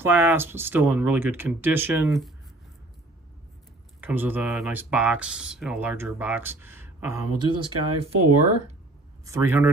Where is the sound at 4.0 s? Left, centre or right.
Centre.